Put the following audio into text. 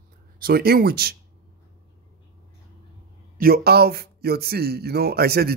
So in which you have your T, you know, I said the